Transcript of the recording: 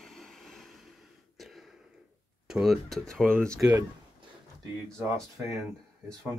The toilet is good. The exhaust fan is functioning.